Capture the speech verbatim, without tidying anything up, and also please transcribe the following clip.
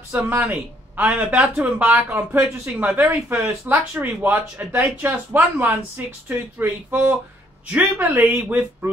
Some money. I am about to embark on purchasing my very first luxury watch, a Datejust one one six two three four Jubilee with blue.